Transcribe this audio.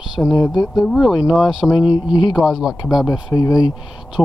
And they're really nice. I mean, you hear guys like Kebab FPV talk.